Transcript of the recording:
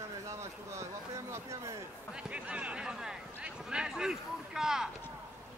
Dawaj, kurwa, łapiemy, łapiemy. Czwórka!